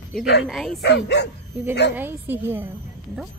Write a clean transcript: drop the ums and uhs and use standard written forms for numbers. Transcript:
You get an icy. You get an icy here. No?